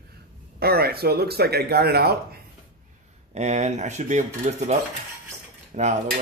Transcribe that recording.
All right, so it looks like I got it out, and I should be able to lift it up and out of the way.